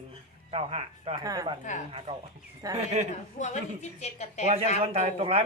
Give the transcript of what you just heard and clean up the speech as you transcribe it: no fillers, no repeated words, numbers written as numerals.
195ก็ให้ไปบ้าน159 จ้ะ หัววันที่17กันแต่ เพราะว่าเชียงสวนไทยตรงหลาย